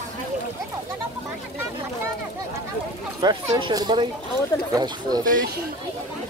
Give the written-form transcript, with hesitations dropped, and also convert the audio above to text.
Fresh fish, anybody? Fresh fish. Fish.